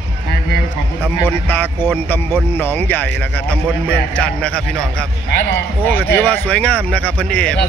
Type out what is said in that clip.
ตำบลตาโกนตำบลหนองใหญ่แล้วก็ตำบลเมืองจันทร์นะครับพี่น้องครับ โอ้ก็ถือว่าสวยงามนะครับเพิ่นเอ